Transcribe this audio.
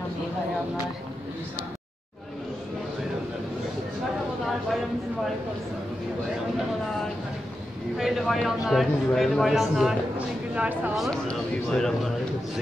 İyi bayramlar. Merhabalar, bayramınız mübarek olsun. Merhabalar. Hayırlı bayramlar, hayırlı bayramlar. Teşekkürler, sağ olun. İyi bayramlar.